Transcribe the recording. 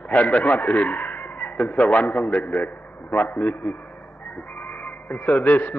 แทนไปวัดอื่น เป็นสวรรค์ของเด็กๆ วัดนี้ And so this